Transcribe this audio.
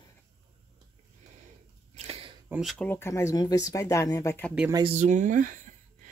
Vamos colocar mais uma, ver se vai dar, né? Vai caber mais uma.